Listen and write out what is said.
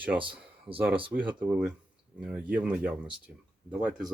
Час зараз виготовили, є в наявності. Давайте.